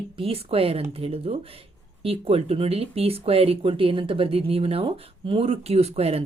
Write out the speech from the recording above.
P square ಅಂತ ಹೇಳೋದು equal to, ನೋಡಿ, P square equal to ಏನಂತ ಬರ್ದಿದ್ ನೀವು? ನಾವು 3 ಕ್ಯೂ ಸ್ಕ್ವಯರ್ ಅಂತ.